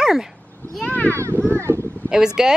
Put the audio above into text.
Yeah, good. It was good?